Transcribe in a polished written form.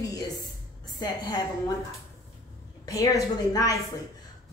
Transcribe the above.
Previous set have on pairs really nicely.